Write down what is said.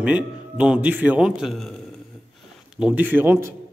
Dans différentes.